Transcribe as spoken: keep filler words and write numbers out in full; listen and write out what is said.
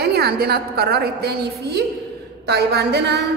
عندنا اتكررت تاني فيه. طيب عندنا.